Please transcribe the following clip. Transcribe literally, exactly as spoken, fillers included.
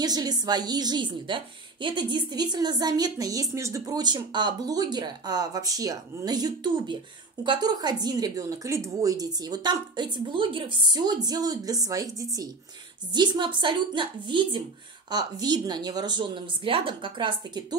Нежели своей жизнью, да. И это действительно заметно. Есть, между прочим, блогеры а, вообще на Ютубе, у которых один ребенок или двое детей. Вот там эти блогеры все делают для своих детей. Здесь мы абсолютно видим, видно невооруженным взглядом как раз-таки то,